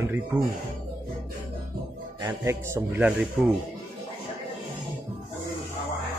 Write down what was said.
9000 NX 9000.